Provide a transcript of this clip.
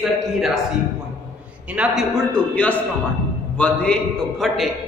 સરખી રાશિ હોય. એનાથી ઉલટું વ્યસ્ત પ્રમાણ, વધે તો ઘટે.